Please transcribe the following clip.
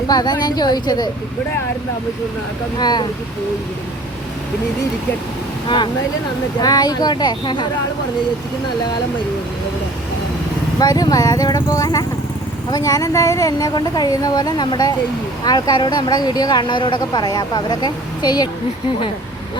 അപ്പൊ അതാ ഞാൻ ചോദിച്ചത്. ഇവിടെ ആരും താമസിച്ചു ആൾക്കാർ പോയി ഇവിടുന്ന്. പിന്നെ ഇത് ഇരിക്കട്ടെ, നന്നതില് നന്ന. ആയിക്കോട്ടെ. ഒരാൾ പറഞ്ഞു ചേച്ചിക്ക് നല്ല കാലം വരുമെന്ന്. എവിടെ? വരും, അതെവിടെ പോകാനാ. അപ്പൊ ഞാൻ എന്തായാലും എന്നെ കൊണ്ട് കഴിയുന്ന പോലെ നമ്മുടെ ആൾക്കാരോട്, നമ്മുടെ വീഡിയോ കാണുന്നവരോടൊക്കെ പറയാം. അപ്പൊ അവരൊക്കെ ചെയ്യട്ടെ.